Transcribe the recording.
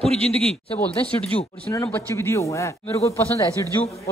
पूरी जिंदगी। इसे बोलते हैं सिटजू। और इसने ना बच्चे भी दिए हुए हैं, मेरे को पसंद है सिटजू।